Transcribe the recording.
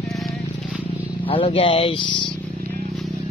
Halo guys.